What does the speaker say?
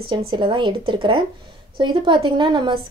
கன்சிஸ்டன்சியில் தான் எடுத்திருக்கிறேன். ஸோ இது பார்த்திங்கன்னா நம்ம